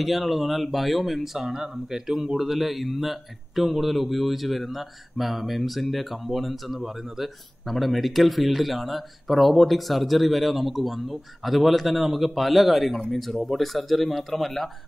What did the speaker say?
പഠിക്കാനുള്ളത് പറഞ്ഞാൽ ബയോമെംസ് ആണ്. നമുക്ക് ഏറ്റവും കൂടുതൽ ഇന്ന് ഏറ്റവും കൂടുതൽ ഉപയോഗിച്ച് വരുന്ന മെംസിന്റെ കമ്പോണൻസ് എന്ന് പറയുന്നത് നമ്മുടെ മെഡിക്കൽ ഫീൽഡിലാണ്. ഇപ്പോൾ റോബോട്ടിക് സർജറി വരെ നമുക്ക് വന്നു. അതുപോലെ തന്നെ നമുക്ക് പല കാര്യങ്ങളും, means robotic surgery മാത്രമല്ല,